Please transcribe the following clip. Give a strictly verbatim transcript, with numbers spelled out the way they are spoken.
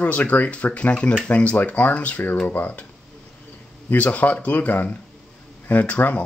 Servos are great for connecting to things like arms for your robot. Use a hot glue gun and a Dremel.